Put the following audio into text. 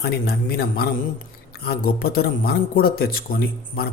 అని నమ్మిన మనం ఆ గొప్పతనం మనం కూడా తెచ్చుకొని మన